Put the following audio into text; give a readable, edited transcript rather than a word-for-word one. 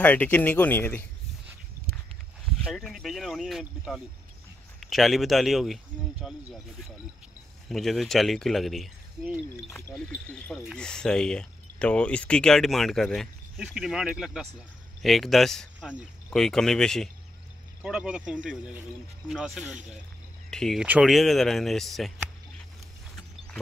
Height कितनी को नहीं है? हाइट इनकी भैया ने होनी है 42। 40-42 होगी? नहीं, 40 ज़्यादा, 42। मुझे तो 40 की लग रही है। नहीं, 42 के ऊपर होगी। सही है। तो इसकी क्या डिमांड कर रहे हैं? इसकी डिमांड 1,10,000। 1.10? हाँ जी। कोई कमी पेशी? थोड़ा बहुत फ़ोन तो ही हो जाएगा भैया, मुनासिब रेट जाए। ठीक है, छोड़िएगा ज़रा इन्हें इससे।